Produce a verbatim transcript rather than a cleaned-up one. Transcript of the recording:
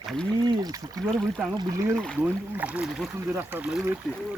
আমি শুক্রবার বই টাঙ্গ বিল্ডিং এর দোন পছন্দের রাস্তা মাঝে বইতে।